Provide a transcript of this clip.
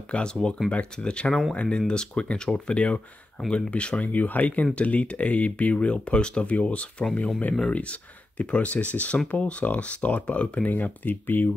Guys, welcome back to the channel, and in this quick and short video I'm going to be showing you how you can delete a BeReal post of yours from your memories. The process is simple, so I'll start by opening up the